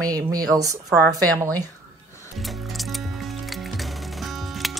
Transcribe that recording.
Meals for our family.